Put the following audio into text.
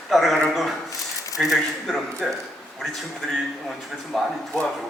따라가는 거 굉장히 힘들었는데 우리 친구들이 주변에서 많이 도와주고.